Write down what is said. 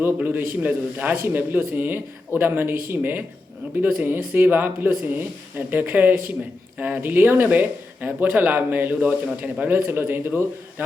တို့ဘယ်လိုတွေရှိမလဲဆိုဓားရှိမယ်ပြီးလို့ဆိုရင်အိုတာမန်ဒီရှိမယ်ပြီးလို့ဆိုရင်စေးပါပြီးလို့ဆိုရင်ဒက်ခဲရှိမယ်။အဲဒီလေးယောက်နဲ့ပဲပွဲထွက်လာမယ်လို့တော့ကျွန်တော်ထင်တယ်။ဘာလို့လဲဆိုလို့ဆိုရင်သူတို့ဒါ